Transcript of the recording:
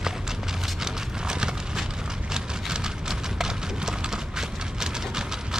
(no speech)